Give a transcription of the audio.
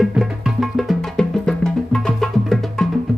(no speech)